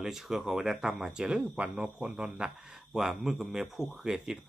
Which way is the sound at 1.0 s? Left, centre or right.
Centre.